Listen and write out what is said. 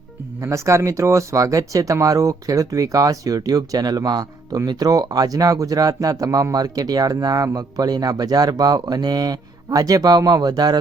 નમસ્કાર મિત્રો, સ્વાગત છે તમારું ખેડૂત વિકાસ યુટ્યુબ ચેનલમાં. તો મિત્રો, આજના ગુજરાતના તમામ માર્કેટ યાર્ડના મગફળીના બજાર ભાવ અને આજે ભાવમાં વધારો.